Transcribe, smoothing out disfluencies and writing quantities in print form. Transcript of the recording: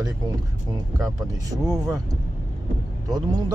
Ali com capa de chuva. Todo mundo.